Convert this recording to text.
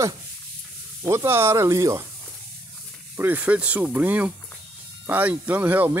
Outra área ali, ó. Prefeito Sobrinho tá entrando realmente.